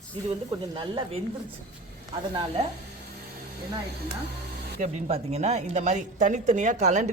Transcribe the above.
இது வந்து கொஞ்சம் நல்லா வெந்துருச்சு. அதனால் என்ன ஆயிடுச்சுன்னா அப்படின்னு பார்த்தீங்கன்னா இந்த மாதிரி தனித்தனியாக கலண்டு.